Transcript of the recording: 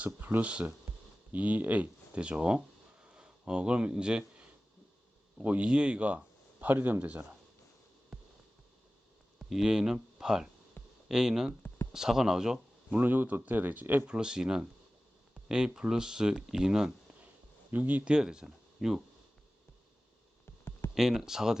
플러스 2a 되죠. 그럼 이제 2a가 8이 되면 되잖아. 2a는 8, a는 4가 나오죠. 물론 여기도 돼야 되지. A 플러스 2는 6이 돼야 되잖아. 6. A는 4가.